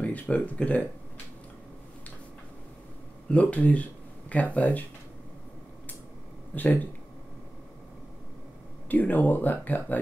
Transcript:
Me, spoke the cadet. Looked at his cap badge and said, "Do you know what that cap badge